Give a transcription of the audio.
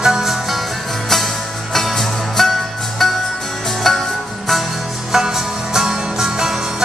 (no speech)